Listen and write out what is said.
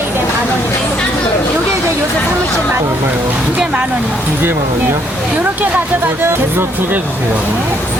요게 이제 요새 사무실 얼마요? 2개 10,000원이요. 2개 10,000원이요? 예. 요렇게 가져가도 이거 2개 주세요.